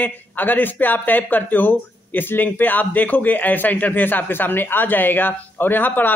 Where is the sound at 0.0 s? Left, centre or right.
Left.